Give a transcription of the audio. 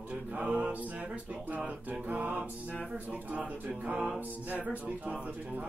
To cops, never speak to the cops, never speak to the cops, never speak to the